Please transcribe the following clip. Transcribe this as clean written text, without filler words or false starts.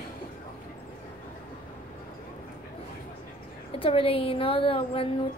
It's already, you know, the one with